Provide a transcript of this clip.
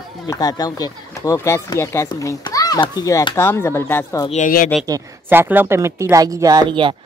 दिखाता हूँ कि वो कैसी है कैसी नहीं। बाकी जो है काम ज़बरदस्त हो गया। ये देखें साइकिलों पे मिट्टी लाई जा रही है।